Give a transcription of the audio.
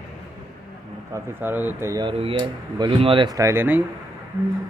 काफ़ी सारा तो तैयार हुई है, बलून वाला स्टाइल है ना ये।